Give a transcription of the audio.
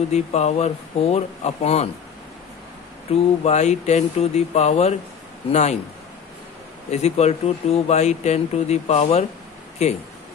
The power 4 upon 2 by 10 to the power 9 is equal to 2 by 10 to the power k.